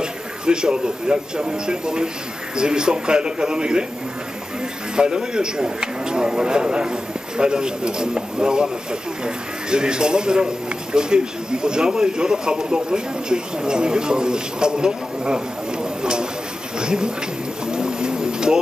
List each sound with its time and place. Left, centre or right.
0.0 s a man's voice: centre
4.9 s a man's voice: centre
17.6 s bird: centre